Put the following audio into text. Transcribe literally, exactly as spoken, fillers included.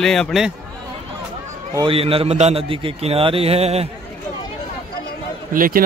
अपने, और ये नर्मदा नदी के किनारे है। लेकिन।